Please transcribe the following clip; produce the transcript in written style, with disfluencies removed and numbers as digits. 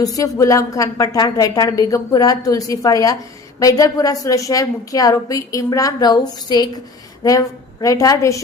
યુસુફ ગુલામ ખાન પઠાણ, રહેઠાણ બેગમપુરા, તુલસી ફળિયા, મહિધરપુરા, સુરત શહેર. મુખ્ય આરોપી ઇમરાન રઉફ શેખ, રહેઠાણ.